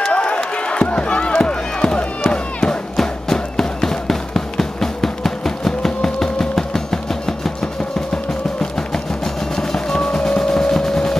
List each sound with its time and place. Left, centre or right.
0.0 s run: left
8.5 s percussion: centre